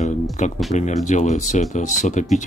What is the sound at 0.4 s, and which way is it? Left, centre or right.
Speech, left.